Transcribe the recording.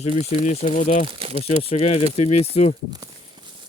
Oczywiście mniejsza woda. Właśnie ostrzeżenie, że w tym miejscu.